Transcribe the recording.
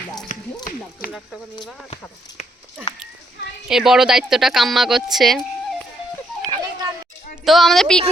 এই বড় দায়িত্বটা কাম্মা করছে। তো আমাদের পিকনিক।